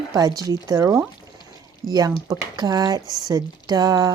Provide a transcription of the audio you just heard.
Pajeri terung yang pekat, sedap.